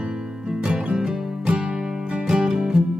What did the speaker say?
(no speech)